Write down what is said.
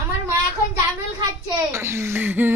আমার মা এখন জামরুল খাচ্ছে।